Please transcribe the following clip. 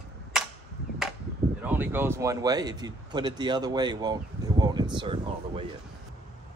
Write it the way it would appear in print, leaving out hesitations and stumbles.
It only goes one way. If you put it the other way, it won't insert all the way in.